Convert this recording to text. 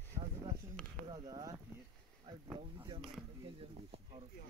Hazırlaşırmış burada. Ay, o videonu.